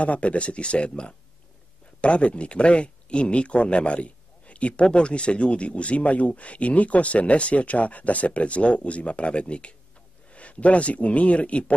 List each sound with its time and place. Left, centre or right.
0.0 s speech: left